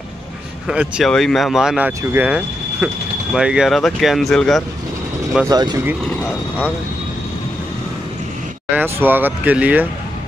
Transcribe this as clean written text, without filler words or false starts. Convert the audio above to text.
अच्छा भाई मेहमान आ चुके हैं। भाई कह रहा था कैंसिल कर, बस आ चुकी। आ गए स्वागत के लिए।